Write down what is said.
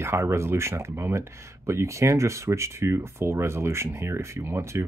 High resolution at the moment, but you can just switch to full resolution here if you want to.